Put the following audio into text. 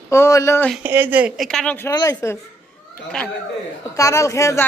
ও হলো এই যে এই কাঁঠাল সরালাইছিস, কাঁঠাল খেয়ে।